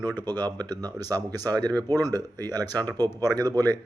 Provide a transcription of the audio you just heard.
മുന്നോട്ട് പോകാൻ പറ്റുന്ന ഒരു സാമൂഹ്യ സാഹചര്യം എപ്പോഴുണ്ട്. ഈ അലക്സാണ്ടർ പോപ്പ് പറഞ്ഞതുപോലെ.